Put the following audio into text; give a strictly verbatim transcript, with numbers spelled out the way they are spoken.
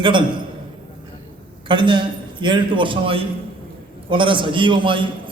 സംഘടന കഴിഞ്ഞ ഏഴെട്ട് വർഷമായി വളരെ സജീവമായി.